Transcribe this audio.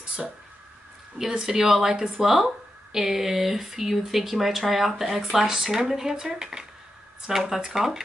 So give this video a like as well if you think you might try out the Xlash Serum Enhancer. It's not what that's called.